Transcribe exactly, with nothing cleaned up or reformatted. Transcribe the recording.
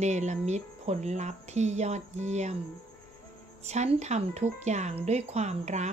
นรมิตผลลัพธ์ที่ยอดเยี่ยม ฉันทำทุกอย่างด้วยความรัก